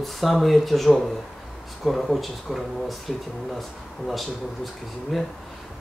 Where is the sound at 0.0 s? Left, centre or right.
Centre.